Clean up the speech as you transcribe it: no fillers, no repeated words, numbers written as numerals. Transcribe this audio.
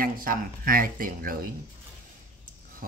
Nhân sâm 2 tiền rưỡi.